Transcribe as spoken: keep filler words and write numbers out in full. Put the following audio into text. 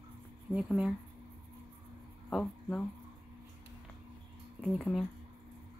Can you come here? Oh, no. Can you come here?